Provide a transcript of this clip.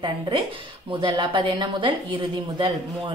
அன்று முதல். அப்ப அது என்ன முதல்? இறுதி முதல்.